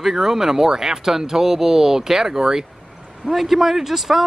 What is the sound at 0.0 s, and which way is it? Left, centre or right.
A man's voice, centre.